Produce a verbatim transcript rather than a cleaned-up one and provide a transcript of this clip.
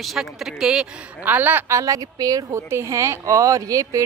नक्षत्र के अलग अलग पेड़ होते हैं और ये पेड़।